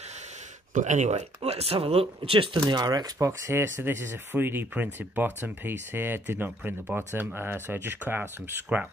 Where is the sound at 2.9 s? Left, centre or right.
Right.